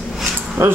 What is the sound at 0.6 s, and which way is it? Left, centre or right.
Speech, right.